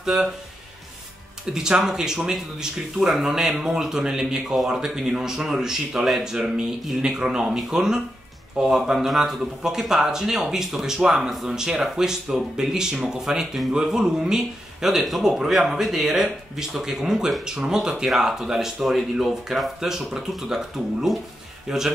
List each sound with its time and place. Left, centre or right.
0.0 s speech: centre
1.5 s speech: centre
12.9 s speech: centre
13.2 s speech: centre